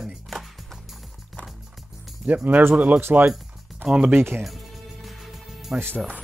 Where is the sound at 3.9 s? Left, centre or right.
Right.